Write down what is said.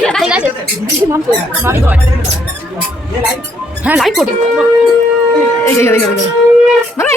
ঠিক আছে। হ্যাঁ, লাইভ করবো। এই এই এই, এই, এই। মামা।